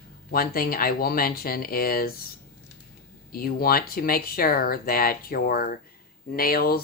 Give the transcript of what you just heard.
One thing I will mention is you want to make sure that your nails